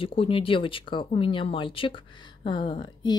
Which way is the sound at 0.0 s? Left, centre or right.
Left.